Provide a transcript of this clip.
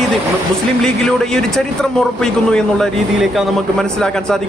മുസ്ലിം ലീഗിലൂടെ ഈ ഒരു ചരിത്രം ഉറപ്പിക്കുന്നു എന്നുള്ള രീതിയിലേക്കാണ് നമുക്ക് മനസ്സിലാക്കാൻ സാധിക്കും.